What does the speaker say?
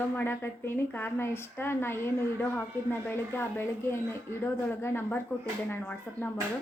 ಮಾಡಾಕತ್ತೀನಿ. ಕಾರಣ ಇಷ್ಟ, ನಾ ಏನು ವಿಡಿಯೋ ಹಾಕಿದ್ನ ಬೆಳಗ್ಗೆ, ಆ ಬೆಳಗ್ಗೆ ಏನು ವಿಡಿಯೋದೊಳಗೆ ನಂಬರ್ ಕೊಟ್ಟಿದ್ದೆ ನಾನು, ವಾಟ್ಸಪ್ ನಂಬರು.